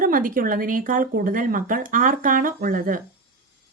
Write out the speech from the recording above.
ചന്ദ്രമതിക്കുള്ളതിനേക്കാൾ കൂടുതൽ മക്കൾ ആർക്കാണ് ഉള്ളത്?